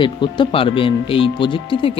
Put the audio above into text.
Set করতে পারবেন। এই প্রজেক্টটি থেকে।